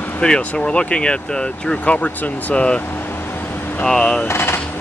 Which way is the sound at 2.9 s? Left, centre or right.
Left.